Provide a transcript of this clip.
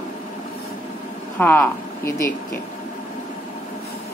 हाँ, ये देख के।